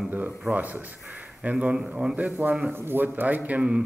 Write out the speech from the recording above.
The process. And on that one, what I can